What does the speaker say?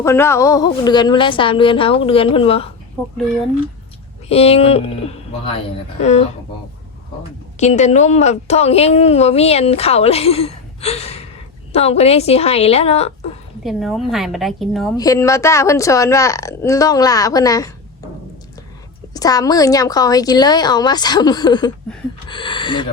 เพิ่นว่าโอ้6 เดือนพุ่นแหละ3 เดือนหา6 เดือนเพิ่นบ่ 6 เดือน เฮง เพิ่นบ่ให้แล้วก็เฮาก็บ่ป้อน กินแต่นมแบบท้องแห้งบ่มีอันเข่าเลย น้องเพิ่นแฮงสิให้แล้วเนาะ กินแต่นมหายบ่ได้กินนม เห็นบาต้าเพิ่นสอนว่าน้องหลาเพิ่นน่ะ3 มื้อยำข้าวให้กินเลยออกมา3 มื้อ นี่ก็